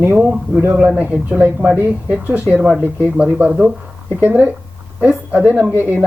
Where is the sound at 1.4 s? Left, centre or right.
Centre.